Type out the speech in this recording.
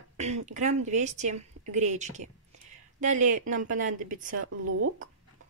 Грамм 200 гречки. Далее нам понадобится лук.